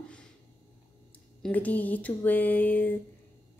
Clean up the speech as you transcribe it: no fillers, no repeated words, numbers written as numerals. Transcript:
እንግዲህ YouTube።